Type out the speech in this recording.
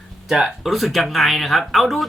จะรู้สึกยังไงนะครับ เอาดู